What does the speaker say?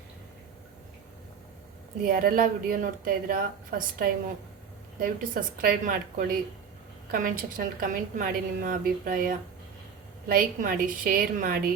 ಯಾರೆಲ್ಲ ವಿಡಿಯೋ ನೋಡ್ತಾ ಇದ್ದೀರಾ ಫಸ್ಟ್ ಟೈಮು, ದಯವಿಟ್ಟು ಸಬ್ಸ್ಕ್ರೈಬ್ ಮಾಡ್ಕೊಳ್ಳಿ. ಕಮೆಂಟ್ ಸೆಕ್ಷನಲ್ಲಿ ಕಮೆಂಟ್ ಮಾಡಿ ನಿಮ್ಮ ಅಭಿಪ್ರಾಯ, ಲೈಕ್ ಮಾಡಿ, ಶೇರ್ ಮಾಡಿ.